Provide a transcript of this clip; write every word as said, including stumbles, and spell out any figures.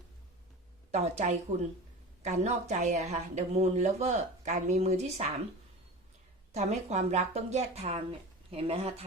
ต่อใจคุณ การนอกใจอะค่ะ The Moon Lover การมีมือที่สาม ทำให้ความรักต้องแยกทางเนี่ยเห็นไหมฮะ